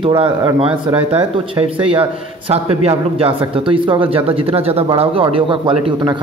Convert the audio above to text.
थोड़ा नॉइस रहता है, तो 6 से या 7 पे भी आप लोग जा सकते हो। तो इसको अगर ज़्यादा जितना ज़्यादा बढ़ाओगे ऑडियो का क्वालिटी उतना।